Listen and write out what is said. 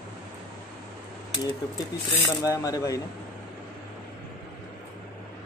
ये 50 piece ring बनवाया हमारे भाई ने।